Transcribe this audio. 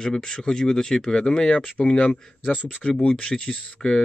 Żeby przychodziły do Ciebie powiadomienia, przypominam, zasubskrybuj, przycisk.